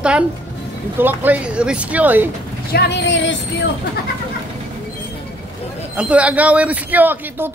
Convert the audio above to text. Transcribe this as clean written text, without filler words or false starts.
Tan, intulak lay rescue eh. Siya ang i-rescue. Antoy agaway rescue, aki to.